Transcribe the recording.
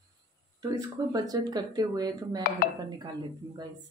तो इसको बचत करते हुए तो मैं घर पर निकाल लेती हूँ गाइस।